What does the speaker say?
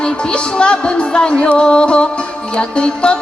Пішла б за нього, який то.